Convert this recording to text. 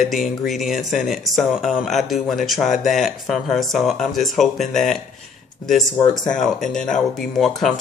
The ingredients in it. So I do want to try that from her. So I'm just hoping that this works out, and then I will be more comfortable.